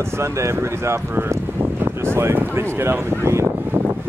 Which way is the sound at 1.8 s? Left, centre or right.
Right.